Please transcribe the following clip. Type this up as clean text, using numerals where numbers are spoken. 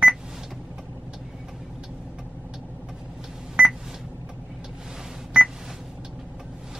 (no speech)